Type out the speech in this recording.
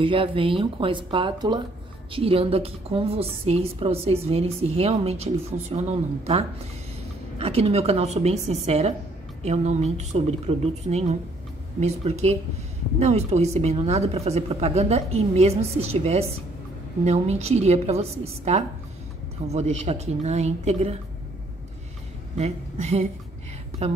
Eu já venho com a espátula tirando aqui com vocês, pra vocês verem se realmente ele funciona ou não, tá? Aqui no meu canal sou bem sincera, eu não minto sobre produtos nenhum, mesmo porque não estou recebendo nada pra fazer propaganda e mesmo se estivesse, não mentiria pra vocês, tá? Então, vou deixar aqui na íntegra, né? Pra